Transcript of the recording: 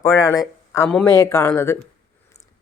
അപ്പോഴാണ് അമ്മുമ്മയെ കാണുന്നത്.